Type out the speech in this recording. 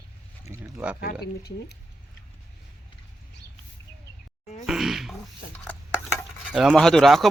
વાહ ભાઈ વાહ. ખાટી મીઠી નહીં. મસ્ત. હવે આમાં હતું રાખો.